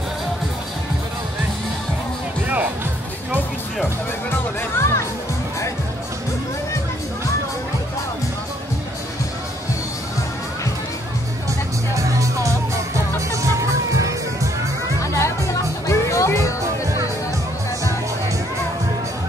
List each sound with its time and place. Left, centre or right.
2.4 s music: right
4.3 s music: left
11.9 s music: right
15.1 s music: left